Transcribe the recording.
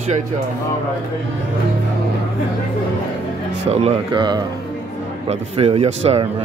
Appreciate y'all. All right. So look, Brother Phil, yes sir, man.